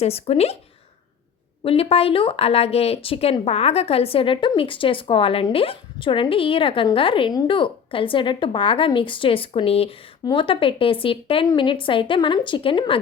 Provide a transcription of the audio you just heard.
వేసుకుని ఉల్లిపాయలు అలాగే చికెన్ బాగా కలిసేటట్టు మిక్స్ చేసుకోవాలండి. చూడండి, ఈ రకంగా రెండు కలిసేటట్టు బాగా మిక్స్ చేసుకుని మూత పెట్టేసి 10 మినిట్స్ అయితే మనం చికెన్.